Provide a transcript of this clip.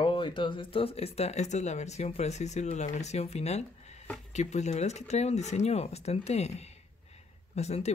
Y todos estos. Esta es la versión, por así decirlo, la versión final. Que pues la verdad es que trae un diseño bastante, bastante.